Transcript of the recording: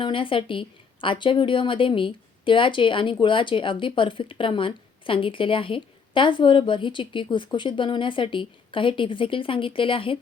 बनवण्यासाठी आजच्या व्हिडिओमध्ये मी तिळाचे आणि गुळाचे अगदी परफेक्ट प्रमाण सांगितलेले आहे. त्याचबरोबर ही चिक्की खुसखुशीत बनवण्यासाठी काही टिप्स देखील सांगितलेले आहेत.